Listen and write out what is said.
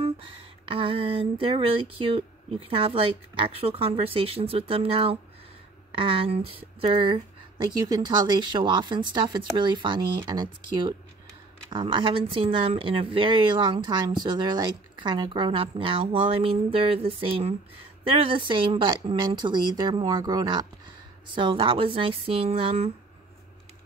And they're really cute. You can have like actual conversations with them now, and they're like, you can tell they show off and stuff. It's really funny and it's cute. I haven't seen them in a very long time, so they're like kind of grown up now. Well, I mean, they're the same. They're the same, but mentally they're more grown up. So that was nice seeing them.